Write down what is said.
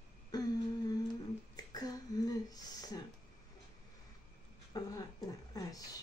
Comme ça. Voilà.